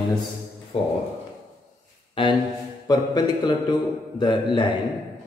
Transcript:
-4 and perpendicular to the line.